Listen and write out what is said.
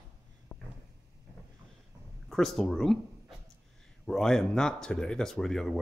Crystal room, where I am not today. That's where the other